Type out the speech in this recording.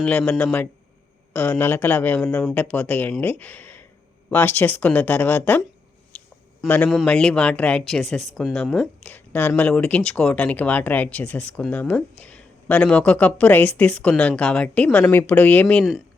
ఏమన్నా నలకలు అవి ఏమన్నా ఉంటే పోతాయండి. వాష్ చేసుకున్న తర్వాత మనము మళ్ళీ వాటర్ యాడ్ చేసేసుకుందాము. నార్మల్ ఉడికించుకోవటానికి వాటర్ యాడ్ చేసేసుకుందాము. మనం ఒక కప్పు రైస్ తీసుకున్నాం కాబట్టి మనం ఇప్పుడు ఏమి